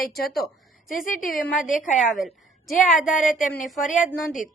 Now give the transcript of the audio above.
જતો સીસીટીવીમાં દેખાઈ આવેલ, જે આધારે તેમની ફરિયાદ નોંધી.